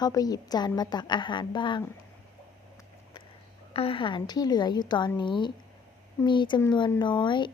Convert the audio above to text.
เข้าไปหยิบจานมาตักอาหารบ้าง อาหารที่เหลืออยู่ตอนนี้ มีจำนวนน้อย